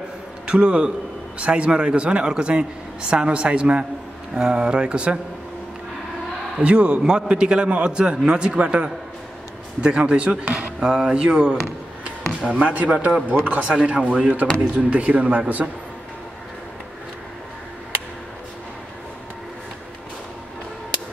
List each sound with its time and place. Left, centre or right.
0.5 s a man's voice: centre
6.6 s a man's voice: right
10.9 s a man's voice: centre
14.9 s a man's voice: right